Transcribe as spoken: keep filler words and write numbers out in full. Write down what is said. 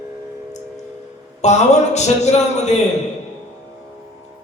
पावन क्षेत्रामध्ये.